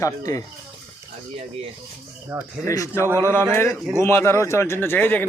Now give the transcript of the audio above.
চারটে কৃষ্ণ বলরামের গোমাতারও চরণ চিহ্ন। এই দেখেন।